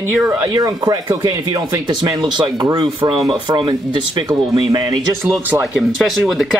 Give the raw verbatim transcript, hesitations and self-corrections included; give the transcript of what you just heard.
You're, you're on crack cocaine if you don't think this man looks like Gru from, from Despicable Me, man. He just looks like him, especially with the